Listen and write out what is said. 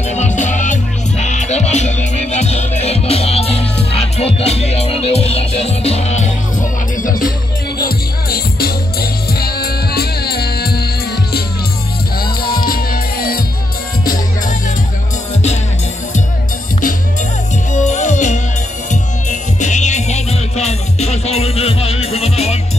Them a star, them a tell them in the I put the beer and the whole of them a star. Come on, this is.